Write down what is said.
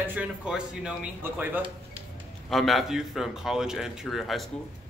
Of course, you know me, LaCueva. I'm Matthew from College and Career High School.